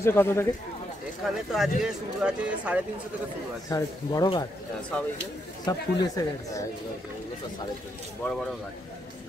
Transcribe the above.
কত থেকে? এখানে তো আজকে শুরু আছে 350 থেকে শুরু আছে। বড় গাছ। হ্যাঁ, সব এই যে সব ফুল এসে গেছে। হ্যাঁ, এগুলো সব 350, বড় বড় গাছ।